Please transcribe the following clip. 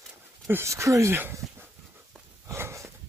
This is crazy.